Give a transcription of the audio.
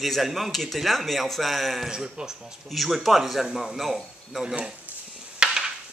Des Allemands qui étaient là, mais enfin. Ils jouaient pas, je pense pas. Ils jouaient pas, les Allemands, non, non, non.